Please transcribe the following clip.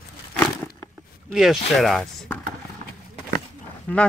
Jeszcze raz. Na